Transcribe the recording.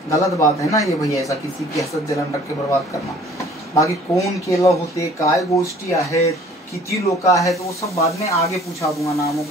गलत बात है ना ये भैया, ऐसा किसी की हसद जलन रख के बर्बाद करना। बाकी कोण केलं होते, काय गोष्टी आहेत, किती लोक आहेत, वो सब बाद में आगे पूछा दूंगा नामों।